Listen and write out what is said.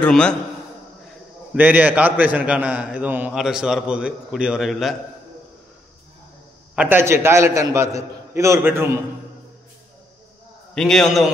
Room. இந்த area கார்பரேஷனுக்கான இதுவும் orders வரப்போகுது கூடிய விரைவில். Attach toilet and பாத்து. இது ஒரு பெட்ரூம். இங்கேயும் வந்து.